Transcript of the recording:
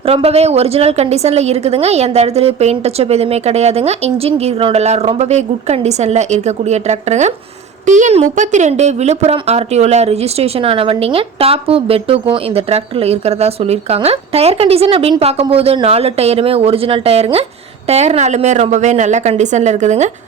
ரொம்பவே ஒரிஜினல் கண்டிஷனில் இருக்குதுங்க. எந்த இடத்துலையும் பெயிண்ட் டச்சப் எதுவுமே கிடையாதுங்க. இன்ஜின் கீர் கிரவுண்டெல்லாம் ரொம்பவே குட் கண்டிஷனில் இருக்கக்கூடிய டிராக்டருங்க. TN 32 Villupuram ஆர்டிஓவில் registration ஆன வண்டிங்க. டாப்பு பெட்டுக்கும் இந்த டிராக்டரில் இருக்கிறதா சொல்லியிருக்காங்க. டயர் கண்டிஷன் அப்படின்னு பார்க்கும்போது நாலு டயருமே ஒரிஜினல் டயருங்க. டயர்னாலுமே ரொம்பவே நல்ல கண்டிஷனில் இருக்குதுங்க.